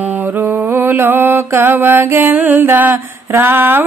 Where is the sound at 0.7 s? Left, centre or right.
Right.